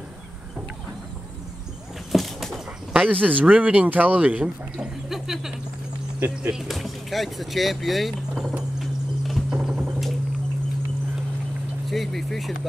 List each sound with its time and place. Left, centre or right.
2.1 s bird flight: centre
2.9 s speech: centre
5.1 s a sound: centre
6.1 s speech: right
6.5 s speech: centre
9.5 s a sound: centre
11.9 s speech: centre